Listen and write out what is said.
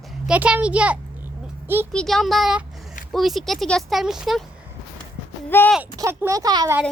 Geçen video, ilk videomda bu bisikleti göstermiştim. Ve çekmeye karar verdim.